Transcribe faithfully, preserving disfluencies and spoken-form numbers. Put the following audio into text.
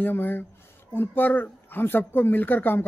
नियम हैं, उन पर हम सबको मिलकर काम।